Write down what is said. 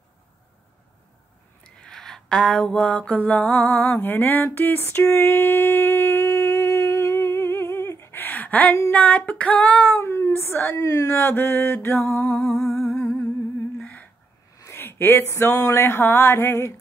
I walk along an empty street, and night becomes another dawn. It's only heartache.